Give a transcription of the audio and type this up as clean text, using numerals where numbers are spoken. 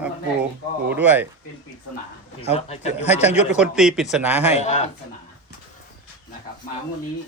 ปู่ด้วย เป็นปริศนา เอาให้ช่างยุทธเป็นคนตีปริศนาให้ ปริศนานะครับ มางวดนี้